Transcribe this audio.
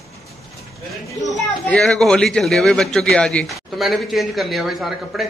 ये देखो होली चल रही है भाई बच्चों की आज ही। तो मैंने भी चेंज कर लिया भाई सारे कपड़े।